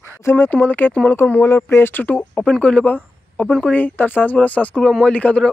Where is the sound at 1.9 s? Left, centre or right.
Left.